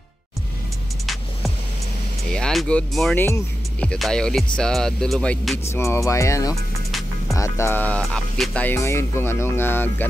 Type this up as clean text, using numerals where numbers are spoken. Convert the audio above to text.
Ayan, good morning. Dito tayo ulit sa Dolomite Beach, mga kababayan, no? At update tayo ngayon kung anong